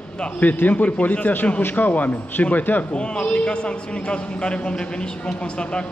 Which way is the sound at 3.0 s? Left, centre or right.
Left.